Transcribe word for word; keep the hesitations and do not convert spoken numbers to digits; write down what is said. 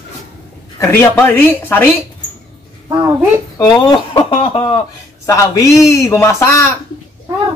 Keri apa ini? Sari? Sawi. Oh, sawi, gue masak.